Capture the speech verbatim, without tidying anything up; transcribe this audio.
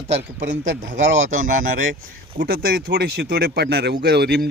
तारखेपर्यंत ढगाळ वातावरण राहणार आहे. कुठंतरी थोडे शितोडे पडणार आहे. उगा रिम.